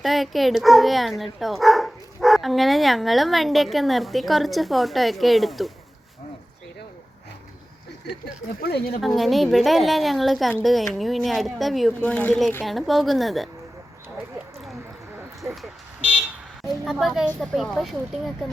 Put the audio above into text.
ഫോട്ടോയൊക്കെ എടുക്കുകയാണ് കേട്ടോ. അങ്ങനെ ഞങ്ങളും വണ്ടിയൊക്കെ നിർത്തി കുറച്ച് ഫോട്ടോയൊക്കെ എടുത്തു. അങ്ങനെ ഇവിടെ എല്ലാം ഞങ്ങൾ കണ്ടു കഴിഞ്ഞു. ഇനി അടുത്ത വ്യൂ പോയിന്റിലേക്കാണ് പോകുന്നത്. അപ്പോൾ ഗൈസ്, അപ്പോൾ ഇപ്പോൾ ഷൂട്ടിംഗ് ഒക്കെ.